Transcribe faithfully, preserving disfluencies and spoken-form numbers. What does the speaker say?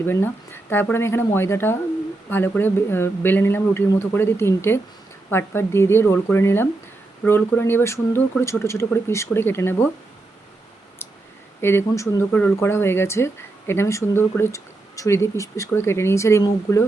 না। তারপর আমি এখানে ময়দাটা ভালো করে বেলে নিলাম রুটির মতো করে, দিয়ে তিনটে পাট পাট দিয়ে দিয়ে রোল করে নিলাম। রোল করে নিয়ে এবার সুন্দর করে ছোটো ছোটো করে পিস করে কেটে নেব। এই দেখুন, সুন্দর করে রোল করা হয়ে গেছে। এটা আমি সুন্দর করে ছুরি দিয়ে পিস পিস করে কেটে নিয়েছি। আর এই মুখগুলো।